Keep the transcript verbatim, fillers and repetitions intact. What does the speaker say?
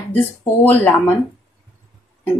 This whole lemon.